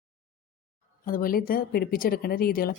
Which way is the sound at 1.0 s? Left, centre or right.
Left.